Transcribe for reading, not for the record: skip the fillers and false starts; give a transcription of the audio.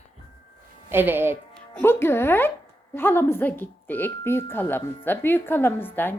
Evet. Bugün halamıza gittik. Büyük halamıza. Büyük halamızdan.